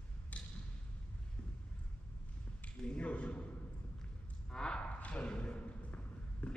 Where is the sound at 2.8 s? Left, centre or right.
Left.